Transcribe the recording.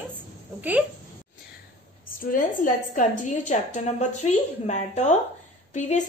Okay. Students, let's continue chapter number 3, matter. Previously